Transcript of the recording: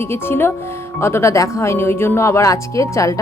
দিকে ছিল, অতটা দেখা হয়নি, ওই জন্য আবার আজকে চালটা।